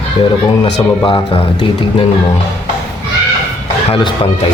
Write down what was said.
Pero kung nasa baba ka, titignan mo, halos pantay.